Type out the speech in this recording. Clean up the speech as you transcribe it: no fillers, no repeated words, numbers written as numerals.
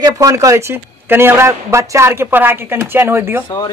के फोन करै छी, कनी हमरा बच्चा आर के पढ़ा के कनी चैन होय दियौ।